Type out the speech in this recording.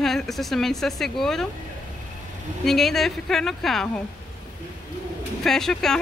O estacionamento está seguro. Ninguém deve ficar no carro. Fecha o carro.